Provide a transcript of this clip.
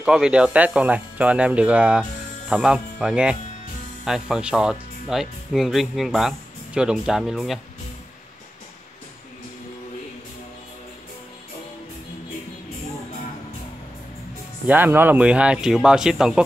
Có video test con này cho anh em được thẩm âm và nghe. Đây, phần sò đấy, nguyên riêng nguyên bản, chưa đụng chạm gì luôn nha. Giá em nói là 12 triệu bao ship toàn quốc.